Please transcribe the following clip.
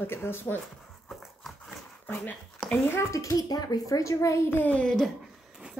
Look at this one. Wait a minute. And you have to keep that refrigerated.